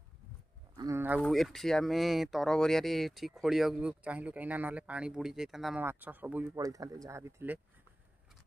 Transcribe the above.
ଆଉ ଏଠି ଆମେ ତରବରିଆରେ ଏଠି ଖୋଳିବାକୁ ଚାହିଁଲୁ, କାହିଁକିନା ନହେଲେ ପାଣି ବୁଡ଼ି ଯାଇଥାନ୍ତା, ଆମ ମାଛ ସବୁ ବି ପଳେଇଥାନ୍ତେ ଯାହା ବି ଥିଲେ।